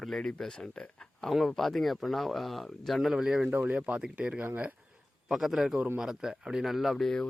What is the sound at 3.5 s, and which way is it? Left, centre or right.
Speech, right.